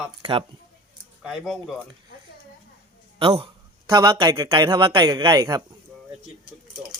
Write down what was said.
ครับ ไกลบ่อุดร เอ้า ถ้าว่าไกลก็ไกล ถ้าว่าใกล้ก็ใกล้ครับ บ่ ไอ้จิตตอบ